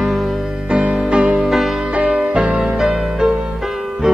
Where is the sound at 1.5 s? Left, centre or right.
Centre.